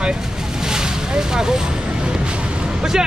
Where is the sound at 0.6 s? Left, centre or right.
Centre.